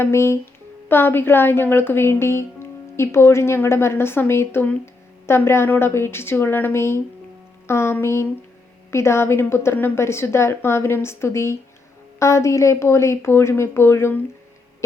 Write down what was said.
അമ്മേ, പാപികളായ ഞങ്ങൾക്ക് വേണ്ടി ഇപ്പോഴും ഞങ്ങളുടെ മരണസമയത്തും തമ്പുരാനോട് അപേക്ഷിച്ചു കൊള്ളണമേ. ആമീൻ. പിതാവിനും പുത്രനും പരിശുദ്ധാത്മാവിനും സ്തുതി. ആദിയിലെ പോലെ ഇപ്പോഴും എപ്പോഴും.